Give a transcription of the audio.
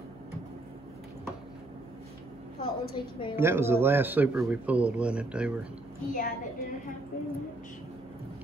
That won't take you very long. That was the last super we pulled, wasn't it? They were. Yeah, that didn't have very much.